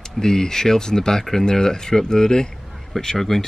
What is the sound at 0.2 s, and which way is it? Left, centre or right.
Speech, centre.